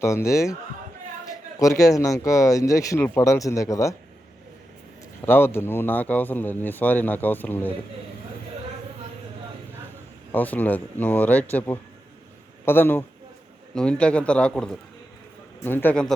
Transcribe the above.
ఉంది. కొరికేసినాక ఇంజక్షన్లు పడాల్సిందే కదా. రావద్దు నువ్వు, నాకు అవసరం లేదు నీ సారీ, నాకు అవసరం లేదు, అవసరం లేదు. నువ్వు రైట్ చెప్పు, పద. నువ్వు ఇంట్లోకంతా రాకూడదు, నువ్వు ఇంట్లోకంతా.